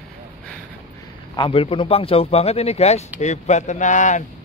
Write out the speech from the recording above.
Ambil penumpang jauh banget ini guys. Hebat tenan.